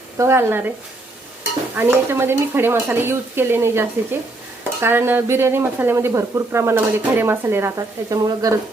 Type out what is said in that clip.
तो घालणार आहे. आणि याच्यामध्ये मी खडे मसाले यूज केले नाही जास्तीचे, कारण बिर्याणी मसाल्यामध्ये भरपूर प्रमाणामध्ये खडे मसाले राहतात, त्याच्यामुळं गरज.